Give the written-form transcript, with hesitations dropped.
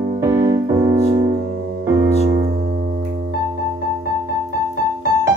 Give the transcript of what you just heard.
(no speech)